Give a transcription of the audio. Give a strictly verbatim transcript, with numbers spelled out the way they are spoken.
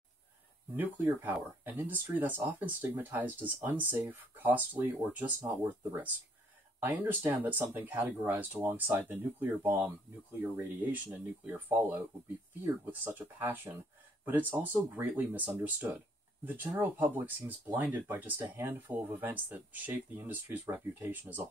Nuclear power, an industry that's often stigmatized as unsafe, costly, or just not worth the risk. I understand that something categorized alongside the nuclear bomb, nuclear radiation, and nuclear fallout would be feared with such a passion, but it's also greatly misunderstood. The general public seems blinded by just a handful of events that shape the industry's reputation as a